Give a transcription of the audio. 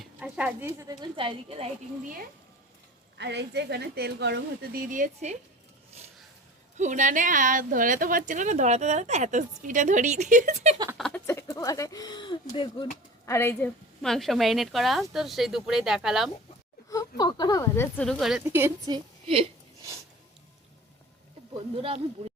আর সাজিয়েছে দেখুন চারিদিকে লাইটিং দিয়ে। আর এই যে এখানে তেল গরম হতে দিয়ে দিয়েছি। উনানে আর ধরাতে পারছিল না, ধরাতে ধরাতে এত স্পিডে ধরিয়ে দিয়েছে আজ একেবারে দেখুন। আর এই যে মাংস ম্যারিনেট করা, তো সেই দুপুরেই দেখালাম। পকোড়া ভাজা শুরু করে দিয়েছি। বন্ধুরা, আমি।